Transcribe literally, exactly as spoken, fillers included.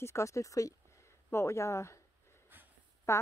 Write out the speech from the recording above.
Også lidt fri, hvor jeg bare.